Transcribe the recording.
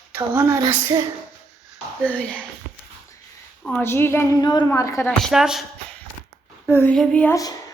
Tavan arası böyle. Acilen iniyorum arkadaşlar. Böyle bir yer.